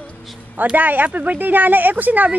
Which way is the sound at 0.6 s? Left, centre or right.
Right.